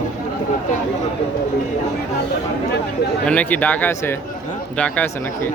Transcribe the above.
এমনি কি ডাকা আছে? ডাকা আছে নাকি?